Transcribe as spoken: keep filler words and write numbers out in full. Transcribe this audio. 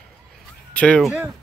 Two. Two.